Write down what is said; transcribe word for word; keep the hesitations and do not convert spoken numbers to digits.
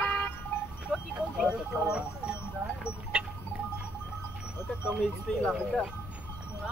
Toi qui conduis. Oh, kijk, kan je twee lachen.